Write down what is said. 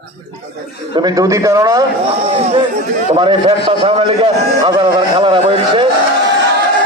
তুমি দুধই টানো না, তোমার এই ফ্যাটটা সামনে লেগে হাজার হাজার খালারা বয়ে দিছে।